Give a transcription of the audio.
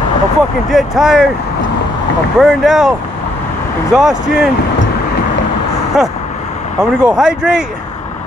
I'm fucking dead tired. I'm burned out. Exhaustion. I'm gonna go hydrate.